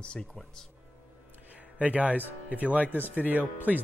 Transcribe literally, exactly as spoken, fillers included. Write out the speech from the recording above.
Sequence. Hey guys, if you like this video, please